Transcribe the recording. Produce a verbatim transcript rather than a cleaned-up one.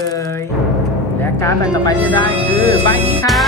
ย และการ์ดใบต่อไปที่จะได้คือใบนี้ครั